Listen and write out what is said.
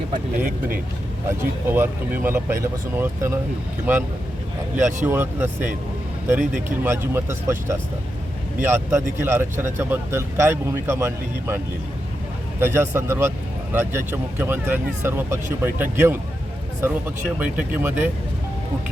एक मिनिट. अजित पवार, तुम्ही मला पहिल्यापासून ओळखता ना? किमान आपली अशी ओळख नसेल तरी देखील माझी मतं स्पष्ट असतात. मी आत्ता देखील आरक्षणाच्या बद्दल काय भूमिका मांडली ही मांडलेली. त्याच्या संदर्भात राज्याच्या मुख्यमंत्र्यांनी सर्वपक्षीय बैठक घेऊन सर्वपक्षीय बैठकीमध्ये.